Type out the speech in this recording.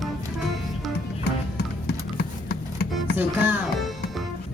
19